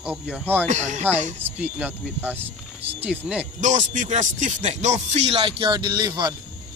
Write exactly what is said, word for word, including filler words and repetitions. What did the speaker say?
Up your horn on high, speak not with a stiff neck. Don't speak with a stiff neck. Don't feel like you're delivered.